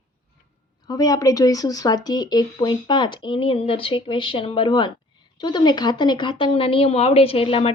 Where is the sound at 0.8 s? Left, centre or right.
Centre.